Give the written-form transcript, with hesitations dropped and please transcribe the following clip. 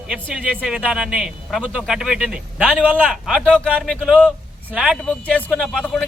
ఎఫ్సీలు చేసే విధానాన్ని ప్రభుత్వం కట్టబెట్టింది. దానివల్ల ఆటో కార్మికులు స్లాట్ బుక్ చేసుకున్న 11